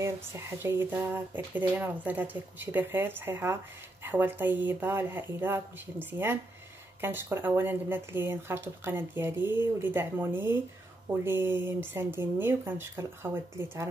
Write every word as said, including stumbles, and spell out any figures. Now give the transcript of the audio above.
بصحة جيدة، كي دايرين الغزالات؟ كلشي بخير، صحيحه، الأحوال طيبة، العائلة كلشي مزيان. كنشكر اولا البنات اللي انخرطوا في القناة ديالي واللي دعموني واللي مسانديني، وكنشكر الأخوات اللي تعرفوا.